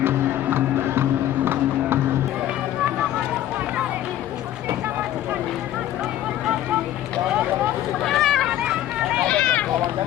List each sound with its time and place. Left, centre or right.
0.0 s music: right
8.0 s a sound: centre
8.4 s run: centre
9.2 s run: centre